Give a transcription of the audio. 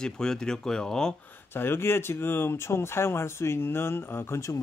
보여드렸고요. 자, 여기에 지금 총 사용할 수 있는 건축물.